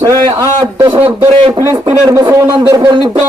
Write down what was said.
সেই 8 দশক ধরে ফিলিস্তিনের মুসলমানদের উপর নির্যাতন।